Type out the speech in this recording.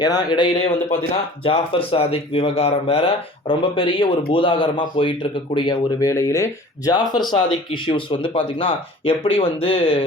ஏன்னா இடையிலே வந்து பார்த்தீங்கன்னா ஜாஃபர் சாதிக் விவகாரம் வேற ரொம்ப பெரிய ஒரு பூதாகரமாக போயிட்டு இருக்கக்கூடிய ஒரு வேளையிலே ஜாஃபர் சாதிக் இஷ்யூஸ் வந்து பார்த்தீங்கன்னா எப்படி வந்து